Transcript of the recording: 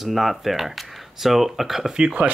Not there. So a few questions.